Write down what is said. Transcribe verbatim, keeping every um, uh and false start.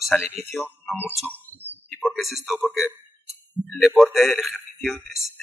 Pues al inicio no mucho. ¿Y por qué es esto? Porque el deporte, el ejercicio es